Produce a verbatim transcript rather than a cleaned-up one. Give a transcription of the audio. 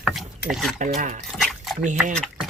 ได้กินปลาร้ามีแห้ง